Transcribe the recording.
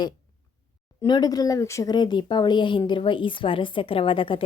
ನೋಡಿದ್ರಲ್ಲ ವೀಕ್ಷಕರೇ, ದೀಪಾವಳಿಯ ಹಿಂದಿರುವ ಈ ಸ್ವಾರಸ್ಯಕರವಾದ ಕತೆ.